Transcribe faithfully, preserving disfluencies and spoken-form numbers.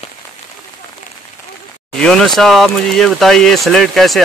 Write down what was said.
यूनुस साहब, आप मुझे ये बताइए, स्लेट कैसे?